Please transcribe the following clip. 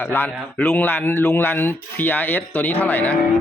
รันลุงรันลุงรัน PRS ตัวนี้เท่าไหร่นะ